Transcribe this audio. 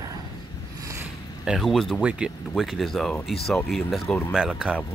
And who was the wicked? The wicked is Esau, Edom. Let's go to Malachi.